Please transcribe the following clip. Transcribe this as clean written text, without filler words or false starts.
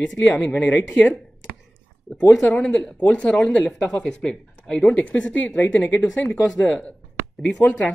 Basically, I mean, when I write here, the poles are all in the left half of S plane. I don't explicitly write the negative sign because the default